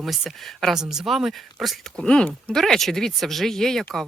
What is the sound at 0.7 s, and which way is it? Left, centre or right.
Speech, centre.